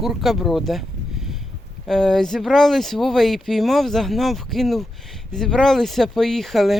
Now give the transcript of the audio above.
Курка брода. Зібрались, Вова її піймав, загнав, кинув. Зібралися, поїхали.